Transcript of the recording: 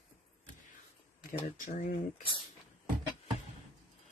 Get a drink.